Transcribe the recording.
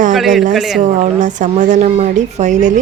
ಆಗಲ್ಲ. ಸೊ ಅವಳನ್ನ ಸಮಾಧಾನ ಮಾಡಿ ಫೈನಲಿ.